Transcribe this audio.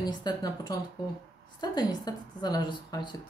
Niestety na początku, stety, niestety to zależy, słuchajcie,